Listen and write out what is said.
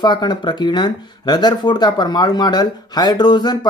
कण प्रकीर्णन, रदरफोर्ड का परमाणु मॉडल, हाइड्रोजन।